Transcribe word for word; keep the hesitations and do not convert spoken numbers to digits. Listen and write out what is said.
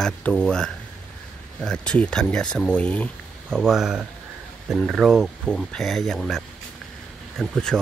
ตัว ที่ธัญสมุยเพราะว่าเป็นโรคภูมิแพ้อย่างหนัก ท่านผู้ชม